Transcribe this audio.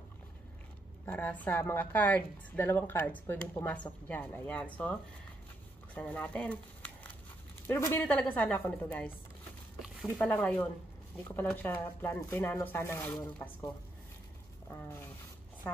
Para sa mga cards, dalawang cards, pwedeng pumasok dyan. Ayan, so, buksan na natin. Pero bibili talaga sana ako nito, guys. Hindi pala ngayon. Hindi ko pala siya pinano sana ngayon, Pasko.